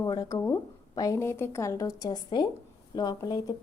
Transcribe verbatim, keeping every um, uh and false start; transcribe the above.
ఉడకవు. పైన అయితే కలర్ వచ్చేస్తే లోపలైతే.